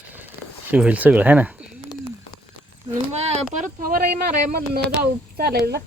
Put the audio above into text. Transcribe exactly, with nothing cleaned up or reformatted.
हे होईल सगळं आहे ना. मग परत फवाराही माराय मधनं जाऊ चालायला.